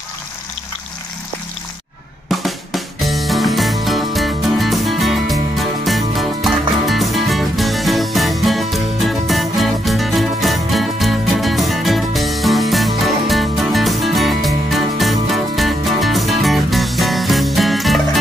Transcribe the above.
(no speech)